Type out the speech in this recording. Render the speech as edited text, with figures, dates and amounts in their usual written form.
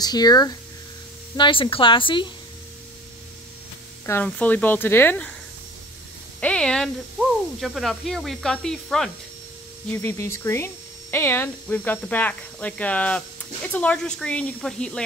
Here, nice and classy. Got them fully bolted in. And woo, jumping up here, we've got the front UVB screen, and we've got the back, like it's a larger screen. You can put heat